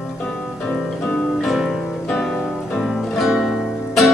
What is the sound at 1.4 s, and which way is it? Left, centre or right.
Music, centre.